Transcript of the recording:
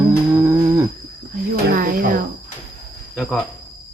ม อายุหลายแล้ว แล้วก็